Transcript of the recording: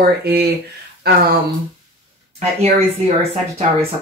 A Aries, Leo, or Sagittarius.